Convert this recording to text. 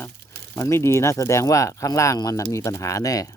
มันไม่ดีนะแสดงว่าข้างล่างมันมีปัญหาแน่